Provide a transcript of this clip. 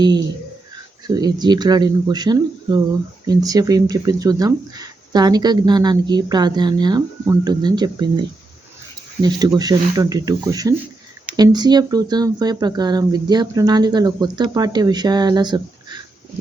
So ఎస్జిటిలో అడిగిన question. So NCF ఏం చెప్పింది చూద్దాం. స్థానిక జ్ఞానానికి ప్రాధాన్యం ఉంటుందని చెప్పింది. Next question, 22 question. NCF 2005 ప్రకారం విద్యా ప్రణాళికలో కొత్త పాఠ్య విషయాల.